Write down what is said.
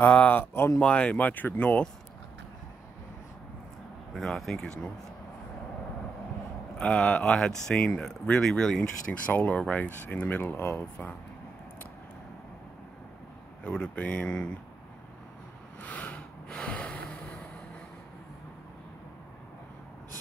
On my trip north, I think is north, I had seen really, really interesting solar arrays in the middle of, it would have been